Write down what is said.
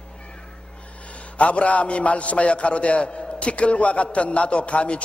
아브라함이 말씀하여 가로되 티끌과 같은 나도 감히.